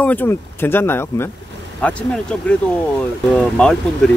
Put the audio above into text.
오면 좀 괜찮나요, 그러면? 아침에는 좀 그래도 그 마을 분들이.